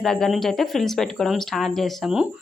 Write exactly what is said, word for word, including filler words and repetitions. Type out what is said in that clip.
దగ్గర నుంచి అయితే ఫ్రిల్స్ పెట్టుకోవడం స్టార్ట్ చేస్తాము.